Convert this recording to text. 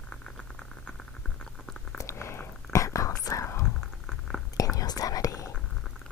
And also in Yosemite.